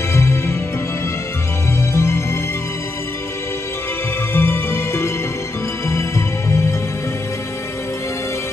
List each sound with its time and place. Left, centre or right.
0.1 s music: left
2.0 s music: left
4.3 s music: left